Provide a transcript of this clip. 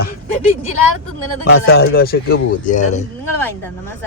മസാല ദോശക്ക് പൂതിയാണ്. നിങ്ങൾ വാങ്ങി തന്ന.